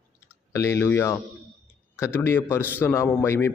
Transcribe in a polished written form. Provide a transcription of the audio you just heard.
அல்லேலூயா. கர்த்தருடைய பரிசுத்த நாமம் மகிமை.